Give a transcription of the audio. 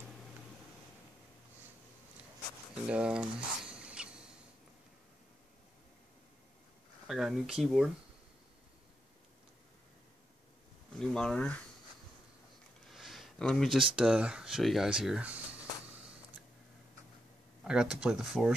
And I got a new keyboard, a new monitor. And let me just show you guys here. I got to play The Forest.